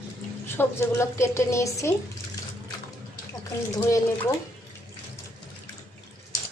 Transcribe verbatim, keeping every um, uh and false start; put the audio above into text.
সবজিগুলো কেটে নিয়েছি, এখন ধুয়ে নেব।